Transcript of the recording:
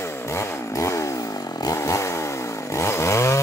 (no speech)